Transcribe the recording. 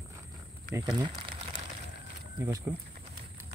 Ini ikannya. Ini bosku.